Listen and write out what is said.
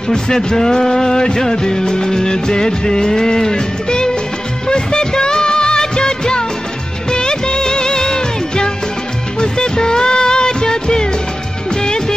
उसे दो जो दिल दे दे, दिल उसे दो जो जान दे दे, जान उसे दो जो दिल दे दे।